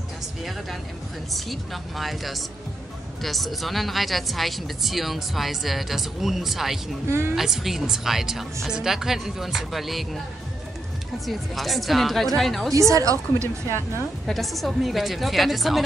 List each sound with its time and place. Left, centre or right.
0.4 s a woman's voice: centre
7.1 s a woman's voice: right
7.3 s a woman's voice: centre
11.2 s a woman's voice: centre
12.7 s a woman's voice: right
14.2 s a woman's voice: centre